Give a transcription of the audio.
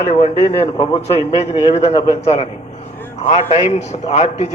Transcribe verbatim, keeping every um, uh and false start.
ఇవ్వండి, నేను ప్రభుత్వ ఇమేజ్ని ఏ విధంగా పెంచాలని. ఆ టైమ్స్ ఆర్టీజీ.